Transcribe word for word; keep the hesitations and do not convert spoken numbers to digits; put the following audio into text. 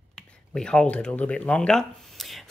We hold it a little bit longer.